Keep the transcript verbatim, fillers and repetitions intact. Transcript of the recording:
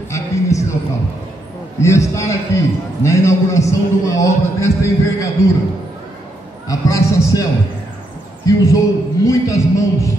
Aqui nesse local. E estar aqui na inauguração de uma obra desta envergadura, a Praça Céu, que usou muitas mãos.